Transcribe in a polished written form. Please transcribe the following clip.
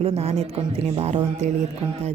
ನಾನು ಎತ್ಕೊತೀನಿ ಬಾರೋ ಅಂತೇಳಿ ಎತ್ಕೊತಾ.